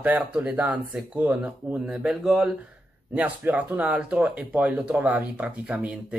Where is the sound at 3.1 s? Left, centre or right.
Centre.